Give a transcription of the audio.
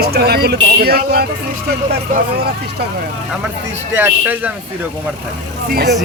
না করলে তো হবে না। বিয়ে করার কোনো চিন্তা করে ওরা চেষ্টা করে না। আমার চেষ্টা একটাই যে আমি চিরকুমার থাকি।